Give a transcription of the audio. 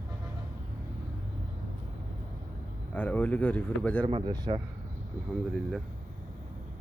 আর ওই লোক হরিপুর বাজার মাদ্রাসা, আলহামদুলিল্লাহ।